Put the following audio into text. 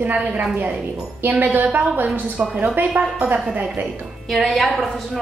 El Gran Vía de Vigo. Y en método de pago podemos escoger o PayPal o tarjeta de crédito. Y ahora ya el proceso.